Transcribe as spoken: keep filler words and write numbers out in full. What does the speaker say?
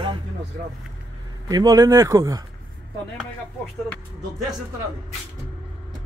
Ima zgrada. Ima li nekoga? Pa nema ga poštara, do deset radi.